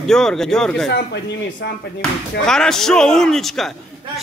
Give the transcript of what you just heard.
Дергай, дергай. Сам подними, сам подними. Хорошо, умничка.